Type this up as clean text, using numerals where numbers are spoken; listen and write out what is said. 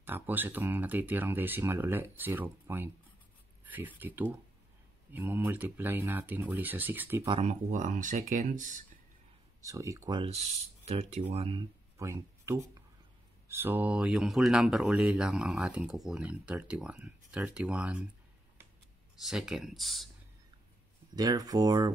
Tapos itong natitirang decimal uli, 0.52. I-multiply natin uli sa 60 para makuha ang seconds. So equals 31.2. So yung whole number uli lang ang ating kukunin, 31. 31 seconds. Therefore,